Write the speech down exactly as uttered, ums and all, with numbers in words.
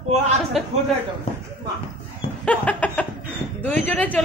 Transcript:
দুইজনে চলে।